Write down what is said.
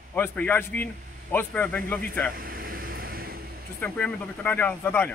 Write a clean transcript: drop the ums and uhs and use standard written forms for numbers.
OSP Jaźwin, OSP Węglowice. Przystępujemy do wykonania zadania.